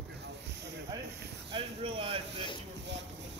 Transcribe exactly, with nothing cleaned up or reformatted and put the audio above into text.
I didn't, I didn't realize that you were blocking.